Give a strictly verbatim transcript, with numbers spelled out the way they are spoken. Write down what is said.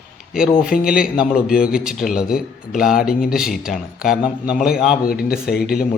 ഈ റൂഫിങ്ങിൽ നമ്മൾ ഉപയോഗിച്ചിട്ടുള്ളത് ഗ്ലാഡിങ്ങിന്റെ ഷീറ്റാണ്. കാരണം നമ്മൾ ആ വീടിന്റെ സൈഡിൽ.